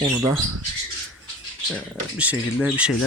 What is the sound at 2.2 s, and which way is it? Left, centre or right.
Speech, centre.